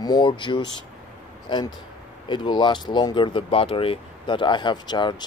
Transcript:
More juice, and it will last longer, the battery that I have charged.